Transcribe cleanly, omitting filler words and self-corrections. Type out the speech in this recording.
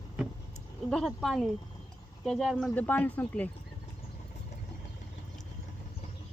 घरात पाणी, त्या जारमध्ये पाणी संपले.